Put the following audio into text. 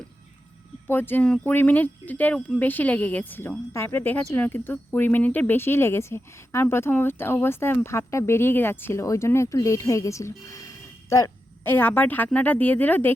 20 মিনিটের বেশি লেগে গেছিলো। টাইমটা দেখাচ্ছিলো না, কিন্তু 20 মিনিটের বেশিই লেগেছে, কারণ প্রথম অবস্থায় ভাপটা বেরিয়ে যাচ্ছিলো, ওই জন্য একটু লেট হয়ে গেছিলো। তার এই আবার ঢাকনাটা দিয়ে দিল।